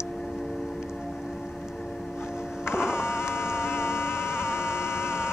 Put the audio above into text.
(no speech)